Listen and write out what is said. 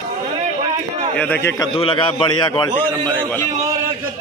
ये देखिए कद्दू लगा, बढ़िया क्वालिटी का नंबर 1 वाला।